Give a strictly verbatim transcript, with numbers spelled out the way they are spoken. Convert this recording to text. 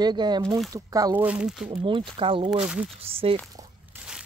Chega, é muito calor, muito, muito calor, muito seco.